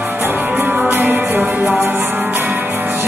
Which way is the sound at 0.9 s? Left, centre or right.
Right.